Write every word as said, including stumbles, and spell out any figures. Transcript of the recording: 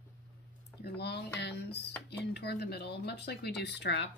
Your long ends in toward the middle, much like we do strap.